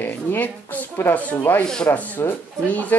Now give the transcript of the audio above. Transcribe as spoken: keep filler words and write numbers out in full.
にエックスプラス y プラスにゼット。